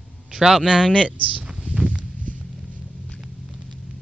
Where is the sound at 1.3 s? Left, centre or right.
Right.